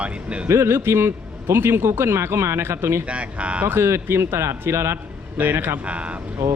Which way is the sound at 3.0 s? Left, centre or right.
Right.